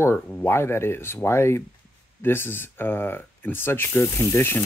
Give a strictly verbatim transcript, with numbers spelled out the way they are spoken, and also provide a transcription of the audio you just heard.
Why that is, why this is uh, in such good condition.